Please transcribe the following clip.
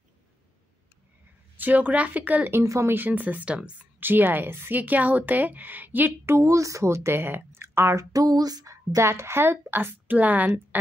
Geographical information systems GIS, ये क्या होते हैं? ये टूल्स होते हैं, are tools that help us plan.